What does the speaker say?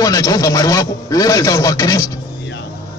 NaJehovha Mwari wako. Kwaitaurwa Kristu.